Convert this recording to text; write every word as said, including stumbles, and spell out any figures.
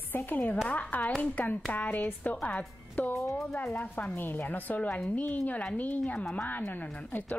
Sé que le va a encantar esto a toda la familia, no solo al niño, la niña, mamá, no, no, no. Esto